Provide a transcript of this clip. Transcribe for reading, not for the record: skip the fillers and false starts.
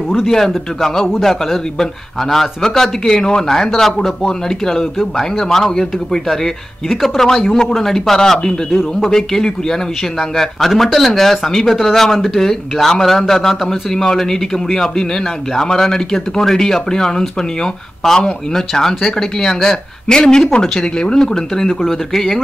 உறுதியா இருந்துட்டு இருக்காங்க ஊதா கலர் ரிப்பன். ஆனா சிவகார்த்திகேயனோ நயன்தாரா கூட நடிக்கிற அளவுக்கு பயங்கரமான உயரத்துக்கு போயிட்டாரு. இதுக்கப்புறமா இவங்க கூட நடிப்பாரா அப்படின்றது ரொம்பவே கேள்விக்குறியான விஷயம் தாங்க. அது மட்டும் இல்லைங்க, சமீபத்துல தான் வந்துட்டு கிளாமரா இருந்தா தான் தமிழ் சினிமாவில் நீடிக்க முடியும் அப்படின்னு நான் கிளாமரா நடிக்கிறதுக்கும் ரெடி அப்படின்னு அனௌன்ஸ் பண்ணியும் பாவம் இன்னும் சான்ஸே கிடைக்கலையாங்க. மேலும் இது போன்ற செய்திகளை உடனுக்குடன் தெரிந்து கொள்வதற்கு எங்க